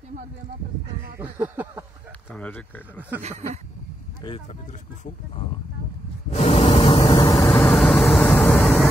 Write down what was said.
Těma dvěma prstama. To neříkej, prosím. Ej, tady trošku fouká.